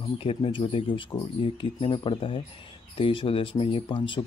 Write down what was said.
हम खेत में जोतेंगे उसको। ये कितने में पड़ता है? 2310 में। ये 500।